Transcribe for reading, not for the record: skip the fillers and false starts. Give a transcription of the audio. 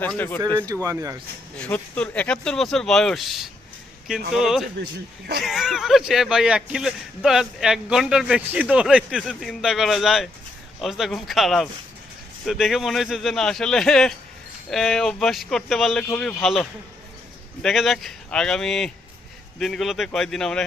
চেষ্টা করতেছে। 71 years. 70-71 বছর বয়স, কিন্তু বেশি। সে ভাই 1 ঘন্টার বেশি দৌড়াইতেছে, চিন্তা করা যায়, অবস্থা খুব খারাপ। তো দেখে মনে হয়েছে যে না, আসলে অভ্যাস করতে পারলে খুবই ভালো। দেখা যাক আগামী দিনগুলোতে কয়দিন আমরা।